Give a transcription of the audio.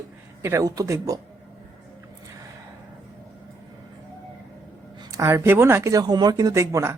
এটার উত্তর দেখব। আর ভেবো না কি যে হোমওয়ার্ক কিন্তু দেখবো না।